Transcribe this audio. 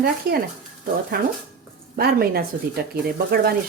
રાખીએ ને તો અથાણું 12 મહિના સુધી ટકી રહે, બગડવાની.